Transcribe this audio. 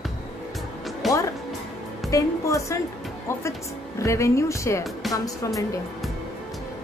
और 10% of its revenue share comes from India.